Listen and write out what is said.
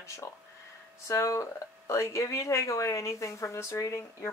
So, like, if you take away anything from this reading, you're